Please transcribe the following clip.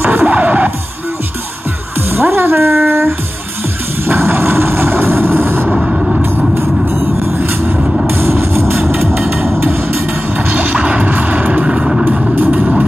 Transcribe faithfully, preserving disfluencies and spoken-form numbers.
Whatever.